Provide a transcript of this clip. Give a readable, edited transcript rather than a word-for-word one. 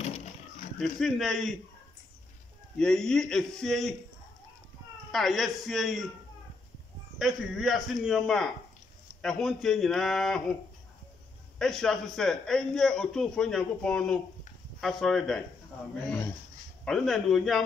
Efi nnɛ yi, yɛyi efie yi a yɛasie yi afi wiase nneɛma a ɛho nteɛ nyinaa ho ahyira so sɛ ɛnyɛ Otumfoɔ Nyankopɔn no asɔredan. Ɔno na anuonyam.